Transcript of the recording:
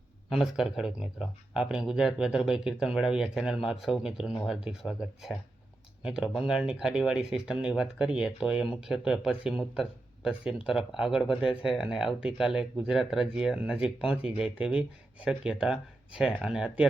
નમસ્કાર ખેડૂત મિત્રો, આપણી ગુજરાત વેધર બાય કીર્તન વડાવિયા ચેનલમાં આપ સૌ મિત્રોનું હાર્દિક સ્વાગત છે. મિત્રો, બંગાળની ખાડીવાળી સિસ્ટમની વાત કરીએ તો એ મુખ્યત્વે પશ્ચિમ ઉત્તર પશ્ચિમ તરફ આગળ વધે છે અને આવતીકાલે ગુજરાત રાજ્ય નજીક પહોંચી જાય તેવી શક્યતા છે. અને અત્યાર